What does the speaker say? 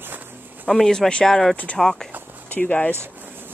I'm gonna use my shadow to talk to you guys.